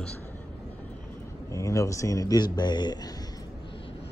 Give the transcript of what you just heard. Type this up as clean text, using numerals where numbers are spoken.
I ain't never seen it this bad.